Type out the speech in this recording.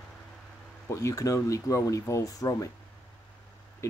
But you can only grow and evolve from it.